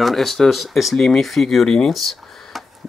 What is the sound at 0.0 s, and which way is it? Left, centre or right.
Speech, centre.